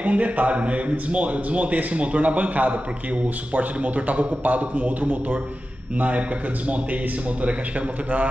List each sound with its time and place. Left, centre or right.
0.0 s a man's voice: right